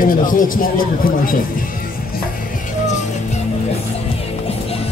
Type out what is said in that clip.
In a Schlitz Malt Liquor commercial.